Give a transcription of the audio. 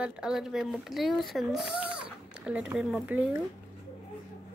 A little bit more blue, since a little bit more blue.